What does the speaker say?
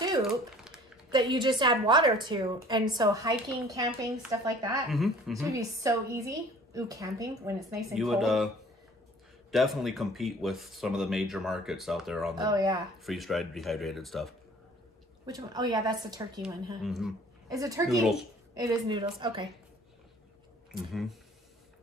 Soup that you just add water to. And so hiking, camping, stuff like that. This would be so easy. Ooh, camping when it's nice and cold. You would definitely compete with some of the major markets out there on the freeze-dried, dehydrated stuff. Which one? Oh yeah, that's the turkey one, huh? Mm-hmm. Is it turkey? Noodles. It is noodles. Okay. Mm-hmm.